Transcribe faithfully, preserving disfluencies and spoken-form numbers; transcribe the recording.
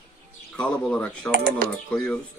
Kalıp olarak, şablon olarak koyuyoruz.